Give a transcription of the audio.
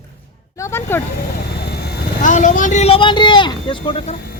ಲೋಬನ್ ಕೊಡ್ರಿ. ಹಾಂ, ಲೋಬಾನ್ರಿ, ಲೋಬಾನ್ರಿ. ಎಷ್ಟು ಕೊಡ್ರಿ?